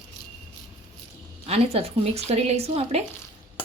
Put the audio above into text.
આને સરખું મિક્સ કરી લઈશું આપણે.